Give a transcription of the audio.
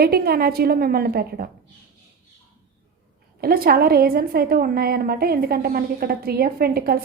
Waiting ఎనర్జీలో మిమ్మల్ని పెట్టడం. ఇలా చాలా రీజన్స్ అయితే ఉన్నాయన్నమాట. ఎందుకంటే మనకి ఇక్కడ 3 ఆఫ్ పెంటికల్స్.